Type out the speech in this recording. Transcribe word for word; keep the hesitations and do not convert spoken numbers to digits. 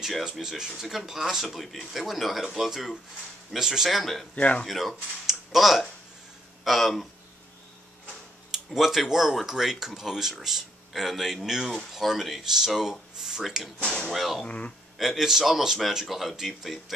Jazz musicians. They couldn't possibly be. They wouldn't know how to blow through Mister Sandman. Yeah. You know? But um, what they were were great composers, and they knew harmony so frickin' well. Mm-hmm. And it's almost magical how deep they, they